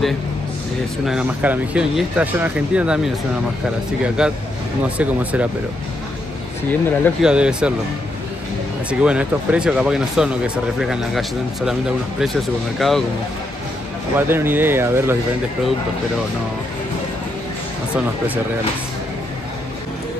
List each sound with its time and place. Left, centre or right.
1.0 s speech: centre
4.2 s speech: centre
6.7 s speech: centre
9.0 s speech: centre
14.1 s speech: centre